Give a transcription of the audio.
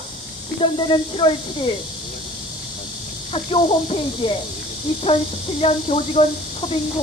지정되는 7월 7일 학교 홈페이지에 2017년 교직원 초빙.